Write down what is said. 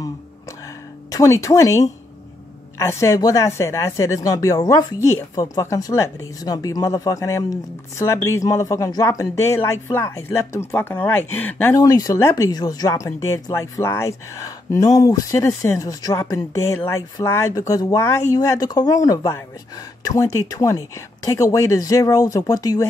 2020, I said what I said. I said it's going to be a rough year for fucking celebrities. It's going to be motherfucking them celebrities motherfucking dropping dead like flies, left and fucking right. Not only celebrities was dropping dead like flies, normal citizens was dropping dead like flies because why? You had the coronavirus. 2020. Take away the zeros of what do you